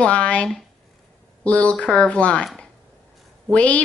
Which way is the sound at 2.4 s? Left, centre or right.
Centre.